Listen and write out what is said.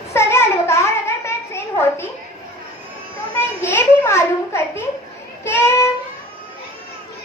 Sir वकार, अगर मैं जिन होती तो मैं ये भी मालूम करती कि।